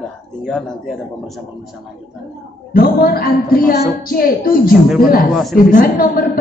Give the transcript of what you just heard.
Tinggal nanti ada pemeriksaan-pemeriksaan lanjutannya. Nomor antrian C17 dengan nomor.